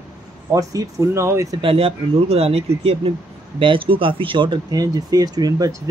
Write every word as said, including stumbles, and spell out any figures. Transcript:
और seat full ना हो इससे पहले आप इनरोल करा लें, क्योंकि अपने बैच को काफ़ी शॉर्ट रखते हैं जिससे स्टूडेंट पर अच्छे से।